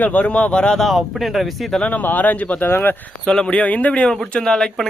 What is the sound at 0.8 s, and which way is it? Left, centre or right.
Speech, centre.